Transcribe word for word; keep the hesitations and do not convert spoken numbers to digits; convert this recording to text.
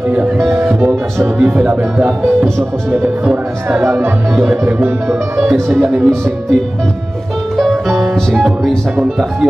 Tu boca solo dice la verdad, tus ojos me perforan hasta el alma y yo me pregunto, ¿qué sería de mí sin ti? Sin tu risa contagiosa.